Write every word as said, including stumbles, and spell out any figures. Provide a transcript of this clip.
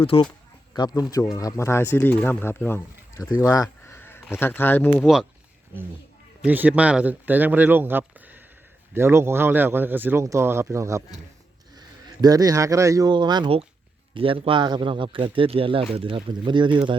YouTube กับหนุ่มโจครับมาถ่ายซีรีส์นํครับพี่น้องก็ถือว่า ทักทายหมู่พวกอืมมีคลิปมาแล้วแต่แต่ยังไม่ได้ลงครับ เดี๋ยวลงของเฮาแล้วก็ก็สิลงต่อครับพี่น้องครับ เดือนนี้หาก็ได้อยู่ประมาณหกเหรียญกว่าครับพี่น้องครับเกือบเจ็ดเหรียญแล้วเดือนนี้ครับวันนี้วันที่เท่าไหร่